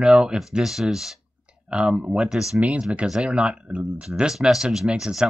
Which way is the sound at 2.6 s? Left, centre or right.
Right.